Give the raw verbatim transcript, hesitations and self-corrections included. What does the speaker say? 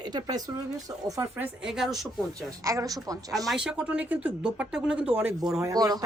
এটা প্রাইস হলো offer price এগারোশো পঞ্চাশ। এগারোশো পঞ্চাশ। আর মাইশা কটনে কিন্তু দোপাট্টাগুলো কিন্তু অনেক বড় হয়। আমি বড়।